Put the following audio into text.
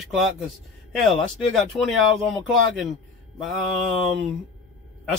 clock, because hell, I still got 20 hours on my clock, and I